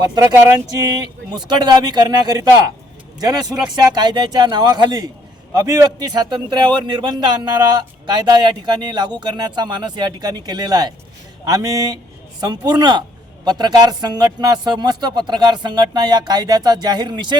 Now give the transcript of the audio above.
पत्रकारांची मुस्कटदाबी करण्याकरिता जनसुरक्षा कायद्याच्या नावाखाली अभिव्यक्ती स्वातंत्र्यावर निर्बंध आणणारा कायदा या ठिकाणी लागू करण्याचा मानस या ठिकाणी केलेला आहे. आम्ही संपूर्ण पत्रकार संघटना, समस्त पत्रकार संघटना या कायद्याचा जाहीर निषेध.